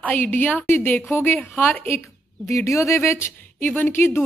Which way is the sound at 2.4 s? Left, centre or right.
Left.